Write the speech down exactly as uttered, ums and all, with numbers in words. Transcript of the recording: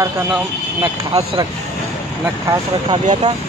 का नाम नखास रख नखास रखा गया था।